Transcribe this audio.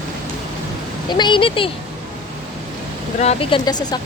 Eh, mainit eh. Grabe, ganda sa.